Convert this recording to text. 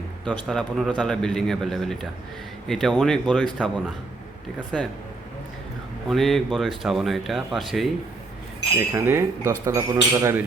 10 তলা 15 তলা building available. এটা অনেক বড় স্থাপনা, ঠিক আছে, অনেক বড় স্থাপনা এটা। পাশেই এখানে 10 তলা 15 তলা বিল্ডিং।